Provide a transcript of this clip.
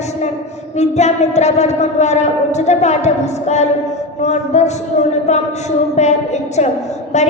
విద్యామిత్ర పథకం ద్వారా ఉచిత పాఠ్య పుస్తకాలు, notebooks, uniform, shoe bag ఇచ్చాం. బడి.